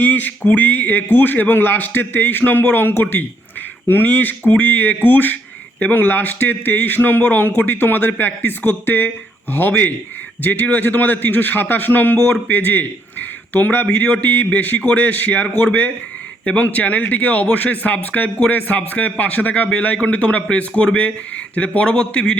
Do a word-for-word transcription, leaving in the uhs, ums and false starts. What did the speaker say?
উনিশ, কুড়ি, একুশ এবং লাস্টে তেইশ নম্বর অঙ্কটি, উনিশ, কুড়ি, একুশ এবং লাস্টে তেইশ নম্বর অঙ্কটি তোমাদের প্র্যাকটিস করতে হবে, যেটি রয়েছে তোমাদের তিনশো সাতাশ নম্বর পেজে। তোমরা ভিডিওটি বেশি করে শেয়ার করবে এবং চ্যানেলটিকে অবশ্যই সাবস্ক্রাইব করে সাবস্ক্রাইব পাশে থাকা বেল আইকনটি তোমরা প্রেস করবে, যাতে পরবর্তী ভিডিও।